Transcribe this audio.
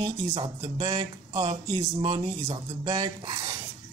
Is at the bank, of his money is at the bank.